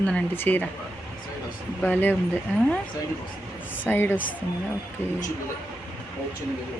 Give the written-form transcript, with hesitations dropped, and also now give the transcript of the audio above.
ఉందండి చీర, భలే ఉంది. సైడ్ వస్తుంది. ఓకే.